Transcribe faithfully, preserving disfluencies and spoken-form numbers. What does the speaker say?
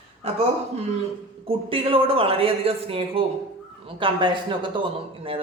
അപ്പോൾ കുട്ടികളോട് വളരെയധികം സ്നേഹവും കമ്പാഷനും ഒക്കെ തോന്നും ഇന്നേ.